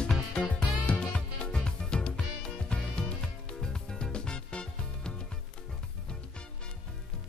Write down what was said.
(no speech)